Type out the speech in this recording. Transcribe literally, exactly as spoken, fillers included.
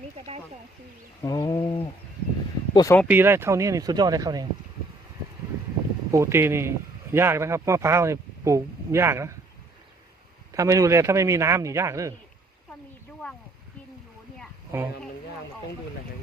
นี่ก็ได้สองปี โอ้ โอ้สองปีได้เท่านี้นี่สุดยอดเลยครับนี่ ปลูกตีนี่ยากนะครับมะพร้าวนี่ปลูกยากนะ ถ้าไม่ดูแลถ้าไม่มีน้ำนี่ยากเลย ถ้ามีด้วงกินอยู่เนี่ย อ๋อ มันยากมันต้องดูแล